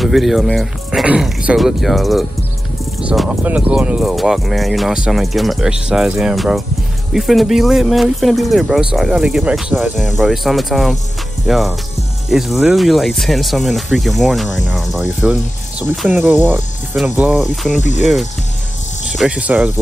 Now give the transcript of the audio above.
Video, man. So look, y'all, look. So I'm finna go on a little walk, man. You know what I'm saying? Get my exercise in, bro. We finna be lit, man. We finna be lit, bro. So I gotta get my exercise in, bro. It's summertime, y'all. It's literally like 10 something in the freaking morning right now, bro. You feel me? So we finna go walk. We finna vlog. We finna be, yeah. Exercise.